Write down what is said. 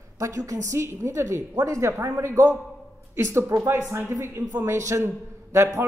But you can see immediately, what is their primary goal? Is to provide scientific information that